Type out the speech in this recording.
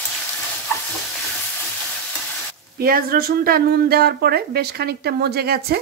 পেঁয়াজ রসুনটা নুন দেওয়ার পরে বেশ খানিকটা মজে গেছে।